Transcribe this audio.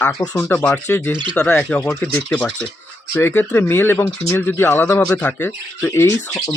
আকর্ষণটা বাড়ছে, যেহেতু তারা একে অপরকে দেখতে পাচ্ছে। তো এক্ষেত্রে মেল এবং ফিমেল যদি আলাদাভাবে থাকে, তো এই